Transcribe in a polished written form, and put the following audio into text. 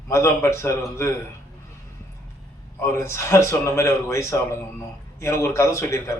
மது அம்பாட் sir வந்து அவர் sir சொன்ன மாதிரி அவருக்கு வயசாகலைங்க இன்னும். எனக்கு ஒரு கதை சொல்லியிருக்காரு.